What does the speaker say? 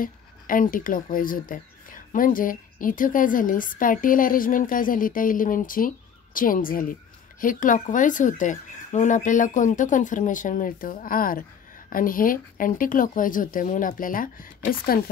Anti clockwise होत आहे. म्हणजे इथं काय झाली? स्पॅटियल अरेंजमेंट काय झाली त्या एलिमेंटची? चेंज झाली. हे क्लॉकवाईज होतं आहे म्हणून आपल्याला कोणतं कन्फर्मेशन मिळतं? आर. आणि हे अँटी क्लॉकवाईज होतं आहे म्हणून आपल्याला एस.